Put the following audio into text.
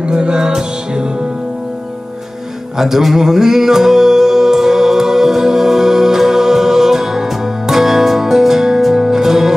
Without you. I don't wanna know.